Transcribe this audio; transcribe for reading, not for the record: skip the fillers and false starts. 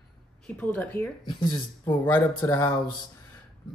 He pulled up here? He just pulled right up to the house.